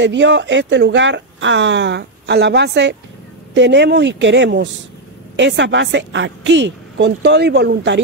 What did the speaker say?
Dio este lugar a la base, tenemos y queremos esa base aquí, con todo y voluntariado.